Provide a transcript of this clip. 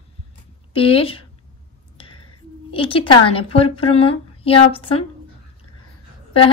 1, 2 tane pırpırımı yaptım. Ve